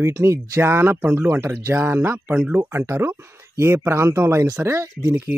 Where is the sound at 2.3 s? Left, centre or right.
Right.